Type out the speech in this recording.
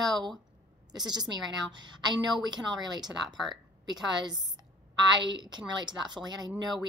This is just me right now. I know we can all relate to that part because I can relate to that fully, and I know we